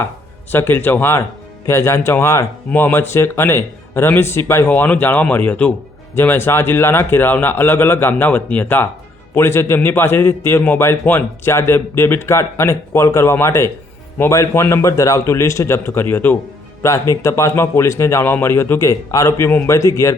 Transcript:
શકીલ ચૌહાણ, ફૈઝાન ચૌહાણ, મોહમ્મદ શેખ અને રમીશ સિપાઈ હોવાનું જાણવા મળ્યું હતું, જે મહેસાણા જિલ્લાના ખેરાલુના અલગ અલગ ગામના વતની હતા. પોલીસે તેમની પાસેથી 13 mobile phone, ચાર ડેબિટ કાર્ડ અને કોલ કરવા માટે mobile phone number ધરાવતું લિસ્ટ જપ્ત કર્યું હતું. પ્રાથમિક તપાસમાં પોલીસને જાણવા મળ્યું હતું કે આરોપીઓ મુંબઈથી ગેર